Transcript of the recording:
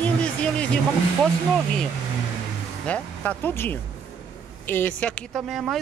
Lisinho, lisinho, como se fosse novinho, né? Tá tudinho. Esse aqui também é mais